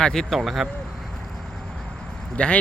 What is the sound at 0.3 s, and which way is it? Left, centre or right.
Speech, centre.